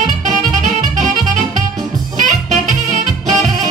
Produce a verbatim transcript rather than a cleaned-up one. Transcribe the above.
(no speech)